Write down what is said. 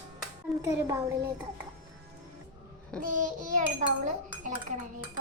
നമുക്കൊരു ബൗളിലേക്ക് ആക്കാം. ഈ ഒരു ബൗള് ഇളക്കണം. ഇപ്പോൾ.